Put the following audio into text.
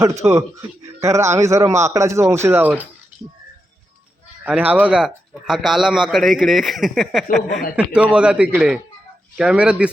आवडतो, कारण आम्ही सर्व माकडाचेच वंशज आहोत. आणि हा बघा, हा काला माकड आहे इकडे एक. तो बघा तिकडे कॅमेरा दिस.